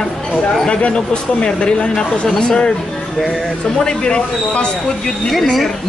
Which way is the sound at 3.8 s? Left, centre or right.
Left.